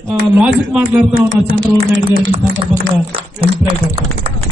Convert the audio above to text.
Logic మాట్లాడుతూ ఉన్నారు చంద్రబాబు నాయుడు గారు ఈ సందర్భంగా అభిప్రాయపడతారు.